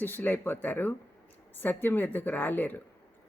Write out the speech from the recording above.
శిష్యులైపోతారు, సత్యం యొద్దకు రాలేరు.